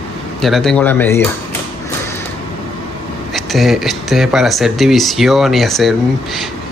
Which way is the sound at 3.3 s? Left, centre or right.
Centre.